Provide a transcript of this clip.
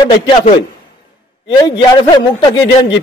দায়িত্বে আছইন, এই জিআরএস এর মুখ থাকি যেন।